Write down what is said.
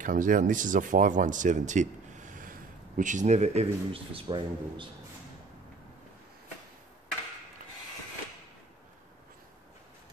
Comes out, and this is a 517 tip, which is never ever used for spraying doors.